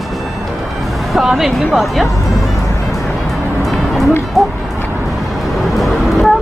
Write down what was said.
그 안에 있는 거 아니야? 어?